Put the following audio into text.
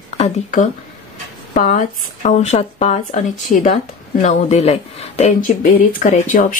अधिक 5 अंशात 5 आणि छेदात 9 दिलंय. तर यांची बेरीज करायची. ऑप्शन.